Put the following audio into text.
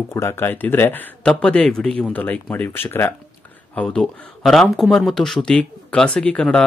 ಕೂಡ ಕಾಯ್ತಿದ್ರೆ ತಪ್ಪದೇ ವಿಡಿಯೋಗೆ ಒಂದು ಲೈಕ್ ಮಾಡಿ ವೀಕ್ಷಕರ. ಹೌದು, ರಾಮ್ಕುಮಾರ್ ಮತ್ತು ಶ್ರುತಿ ಖಾಸಗಿ ಕನ್ನಡ.